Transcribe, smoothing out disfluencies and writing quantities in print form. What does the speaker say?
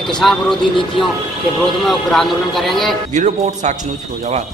किसान विरोधी नीतियों के विरोध में उग्र आंदोलन करेंगे। Bureau report, Sakshi news, Firozabad.